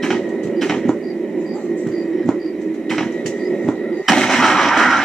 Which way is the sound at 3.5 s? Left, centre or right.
Centre.